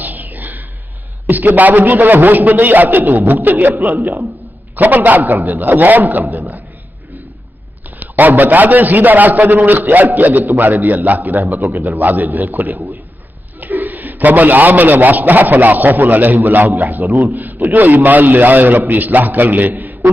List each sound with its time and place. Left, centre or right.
0.0 s a sound: right
1.2 s a man's voice: right
4.7 s a man's voice: right
8.0 s a man's voice: right